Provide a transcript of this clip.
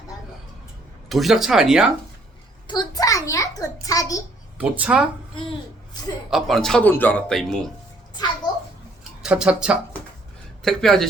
도시락 차 아니야? 도차 아니야? 도차리? 도차? 응. 아빠는 차도인 줄 알았다, 이무. 차고? 차차차. 택배 아저씨.